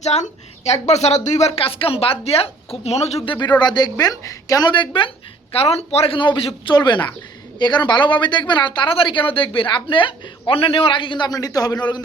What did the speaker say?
চান একবার ছাড়া দুইবার কাজকাম বাদ দিয়া খুব মনোযোগ দিয়ে ভিডিওটা দেখবেন। কেন দেখবেন? কারণ পরে কোনো অভিযোগ চলবে না, এ কারণে ভালোভাবে দেখবেন। আর তাড়াতাড়ি কেন দেখবেন? আপনি অন্য নেওয়ার আগে কিন্তু আপনি নিতে হবে, নাহলে কিন্তু।